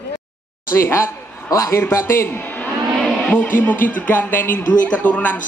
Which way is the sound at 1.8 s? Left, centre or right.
Left.